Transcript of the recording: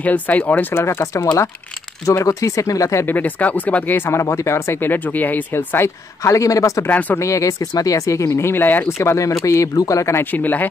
Health size orange colour का custom वाला, जो मेरे को 3 सेट में मिला था यार बेब्लेड इसका। उसके बाद गाइस हमारा बहुत ही प्यारा सा एक बेब्लेड जो कि है इस हेल्थ साइज। हालांकि मेरे पास तो ड्रैन स्वॉर्ड नहीं है गाइस, किस्मत ही ऐसी है कि नहीं मिला यार। उसके बाद में मेरे को ये ब्लू कलर का नाइट शीट मिला है।